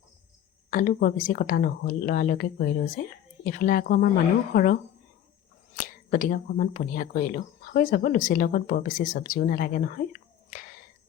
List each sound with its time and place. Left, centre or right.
0.7 s speech: left